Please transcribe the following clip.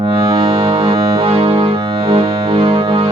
(no speech)